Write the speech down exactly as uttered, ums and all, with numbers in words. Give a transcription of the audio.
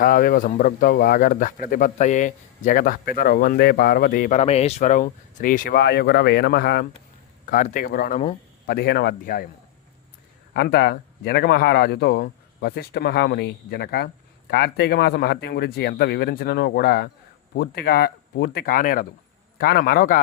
వివ సంపృక్తౌ వాగర్ధ ప్రతిపత్తయే జగతః పితరౌ వందే పార్వతీ పరమేశ్వరౌ. శ్రీ శివాయ గురవే నమః. కార్తీక పురాణము పదిహేనవ అధ్యాయము. అంత జనక మహారాజుతో వశిష్ఠ మహాముని, జనక, కార్తీక మాస మహత్యం గురించి ఎంత వివరించిననో కూడా పూర్తిగా పూర్తి కానేరదు. కాన మరొక.